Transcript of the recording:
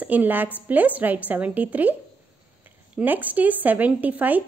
In lakhs place write 73. Next is 75.